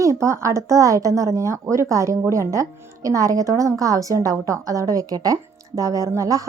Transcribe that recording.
ഇപ്പോൾ അടുത്തതായിട്ടെന്ന് പറഞ്ഞു കഴിഞ്ഞാൽ ഒരു കാര്യം കൂടിയുണ്ട്. ഈ നാരങ്ങത്തോട് നമുക്ക് ആവശ്യമുണ്ടാവും കേട്ടോ, അതവിടെ വെക്കട്ടെ. ഇതാ വേറൊന്നുമല്ല,